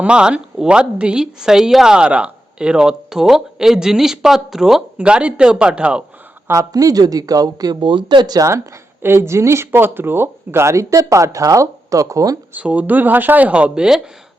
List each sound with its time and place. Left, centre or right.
0.0 s speech: centre
6.5 s speech: right
8.0 s speech: right
8.4 s speech: right
12.5 s speech: centre